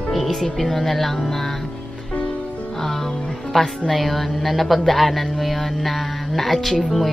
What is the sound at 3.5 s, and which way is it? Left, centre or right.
A woman's voice, centre.